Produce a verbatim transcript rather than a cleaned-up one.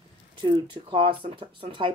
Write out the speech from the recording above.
to, to cause some, some type